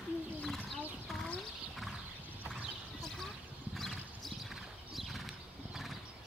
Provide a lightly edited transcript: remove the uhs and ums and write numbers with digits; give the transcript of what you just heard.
Hier sind auch Baum. Papa.